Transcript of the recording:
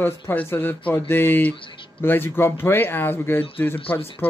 First practice session for the Malaysia Grand Prix, as we're going to do some practice.